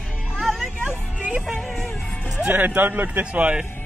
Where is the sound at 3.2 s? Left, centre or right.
Right.